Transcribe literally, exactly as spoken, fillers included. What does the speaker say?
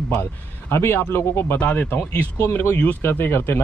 बाद। अभी आप लोगों को बता देता हूँ, इसको मेरे को यूज़ करते करते ना।